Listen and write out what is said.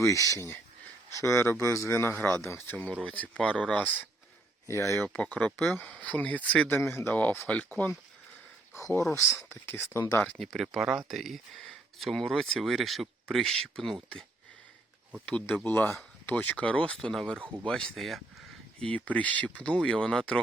Підвищені. Що я робив з виноградом в цьому році? Пару раз я його покропив фунгіцидами, давав фалькон, хорус, такі стандартні препарати. І в цьому році вирішив прищипнути. Отут, де була точка росту наверху, бачите, я її прищипнув, і вона трохи.